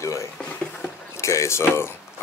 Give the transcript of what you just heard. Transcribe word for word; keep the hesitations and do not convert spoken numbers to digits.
Doing. Okay, so.